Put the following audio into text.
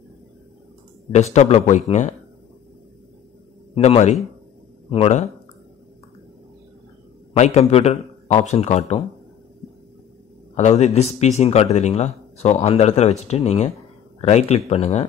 டெஸ்க்டாப்பில் போய்க்குங்க. இந்த மாதிரி உங்களோட my computer option காட்டும். அதாவது திஸ் பிசின்னு காட்டுது இல்லைங்களா? ஸோ அந்த இடத்துல வச்சுட்டு நீங்கள் ரைட் கிளிக் பண்ணுங்கள்.